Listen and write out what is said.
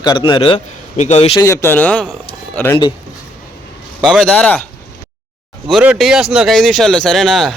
కడుతున్నారు. మీకు ఒక విషయం చెప్తాను రండి బాబాయ్. దారా గురు, టీ వస్తుంది ఒక 5 నిమిషాల్లో, సరేనా?